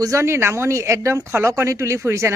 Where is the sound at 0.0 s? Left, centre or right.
Right.